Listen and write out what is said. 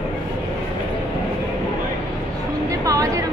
শুনতে পাওয়া যায়।